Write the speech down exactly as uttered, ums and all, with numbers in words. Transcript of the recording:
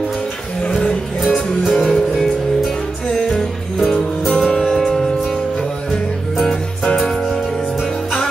Take it to the good times, take it to the bad times. Whatever it takes is what I.